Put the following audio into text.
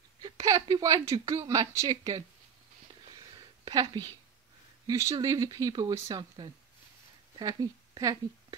Pappy, why'd you goop my chicken? Pappy, you should leave the people with something. Pappy, Pappy.